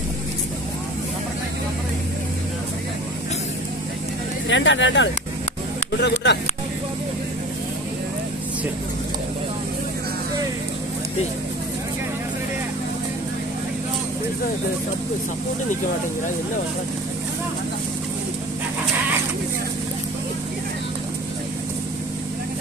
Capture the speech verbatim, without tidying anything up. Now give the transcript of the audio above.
രണ്ടാൾ രണ്ടാൾ குட்ரா குட்ரா. சப்போர்ட் நிக்க மாட்டேங்கிறா, என்ன பண்ற?